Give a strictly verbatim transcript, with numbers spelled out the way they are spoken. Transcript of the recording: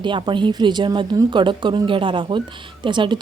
आपण ही फ्रीजरमधून कडक करून घेणार आहोत. त्यासाठी.